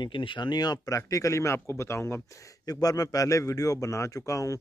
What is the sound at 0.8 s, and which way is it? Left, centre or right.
Speech, left.